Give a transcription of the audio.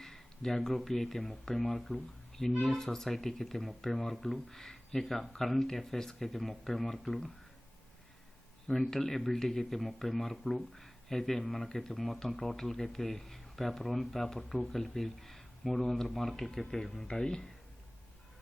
Geography అయితే 30 మార్కులు, Indian సొసైటీకి అయితే 30 మార్కులు, ఇక కరెంట్ అఫైర్స్కి అయితే 30 మార్కులు, మెంటల్ ఎబిలిటీకి అయితే 30 మార్కులు. అయితే మనకైతే మొత్తం టోటల్గా అయితే పేపర్ 1, పేపర్ 2 కలిపి 300 మార్కులకైతే ఉంటాయి.